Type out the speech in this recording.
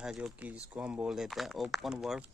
है जो कि जिसको हम बोल देते हैं ओपन वर्क।